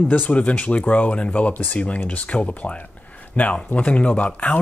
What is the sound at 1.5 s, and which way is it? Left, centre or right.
Speech, left.